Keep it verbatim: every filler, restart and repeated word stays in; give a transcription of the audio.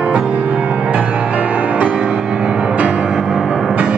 (no speech)